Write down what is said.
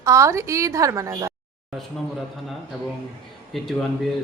R E Dharmanagar. Sonamura থানা এবং 81B।